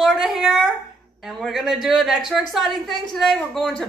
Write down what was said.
Florida here, and we're gonna do an extra exciting thing today. We're going to